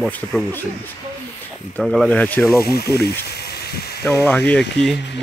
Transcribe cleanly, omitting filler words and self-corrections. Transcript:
Mostrar pra vocês. Então a galera já tira logo como turista. Então eu larguei aqui.